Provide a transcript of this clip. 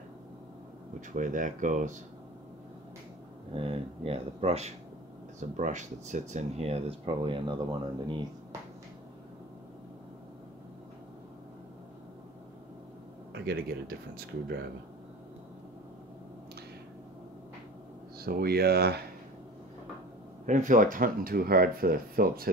Which way that goes. And yeah, the brush is a brush that sits in here. There's probably another one underneath. I gotta get a different screwdriver. So I didn't feel like hunting too hard for the Phillips head.